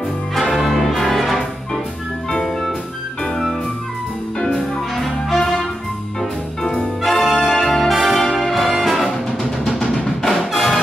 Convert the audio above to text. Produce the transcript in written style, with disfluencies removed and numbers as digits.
(no speech)